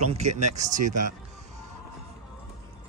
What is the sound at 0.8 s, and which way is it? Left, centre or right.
Speech, right.